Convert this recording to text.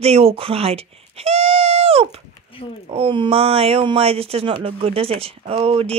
They all cried. Help! Oh my, oh my, this does not look good, does it? Oh dear.